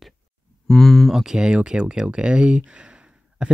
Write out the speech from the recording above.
Okay. I feel